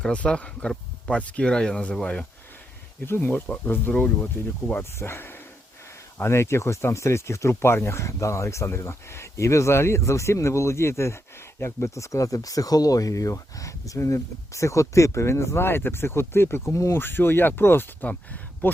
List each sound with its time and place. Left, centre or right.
0.0 s speech: centre
3.1 s speech: left
4.0 s speech: left
4.8 s speech: left
17.0 s speech: left
18.0 s speech: left